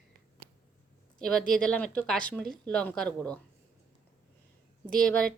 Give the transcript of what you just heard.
এবার দিয়ে দিলাম একটু কাশ্মীরি লঙ্কার গুঁড়ো। দিয়ে এবার একটু।